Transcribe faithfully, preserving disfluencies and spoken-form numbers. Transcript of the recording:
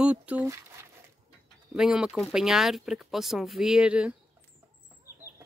Venham-me acompanhar para que possam ver.